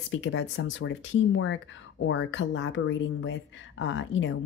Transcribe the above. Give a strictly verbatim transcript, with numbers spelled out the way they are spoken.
Speak about some sort of teamwork or collaborating with, uh, you know,